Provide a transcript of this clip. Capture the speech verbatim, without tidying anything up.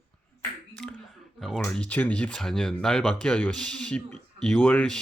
오늘 이천이십사 년 날 바뀌어가지고 십이월.